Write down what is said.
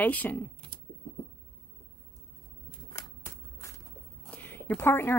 Your partner